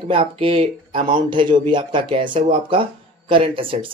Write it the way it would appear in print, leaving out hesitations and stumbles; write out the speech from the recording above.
में आपके अमाउंट है, जो भी आपका कैश है वो आपका करंट एसेट्स।